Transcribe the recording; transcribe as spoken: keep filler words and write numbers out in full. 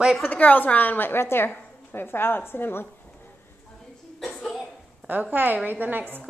Wait for the girls, Ryan. Wait right there. Wait for Alex and Emily. See it? Okay, read the next.